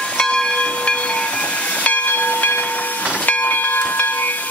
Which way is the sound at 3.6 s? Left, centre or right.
Left.